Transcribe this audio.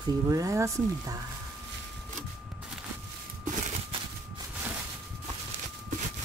구입을 하였습니다.